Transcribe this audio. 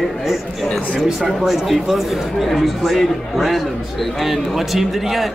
Right? Yes. And we start playing FIFA, and we played randoms. And what team did he get?